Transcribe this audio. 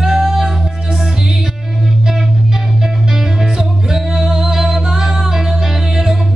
To see. So come on a little.